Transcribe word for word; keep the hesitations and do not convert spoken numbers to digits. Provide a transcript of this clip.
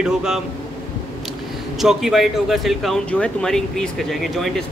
होगा, चौकी वाइट होगा, सेल काउंट जो है तुम्हारी इंक्रीज कर जाएंगे, जॉइंट।